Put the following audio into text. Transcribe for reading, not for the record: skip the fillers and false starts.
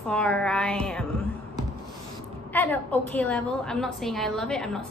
Far, I am at an okay level. I'm not saying I love it, I'm not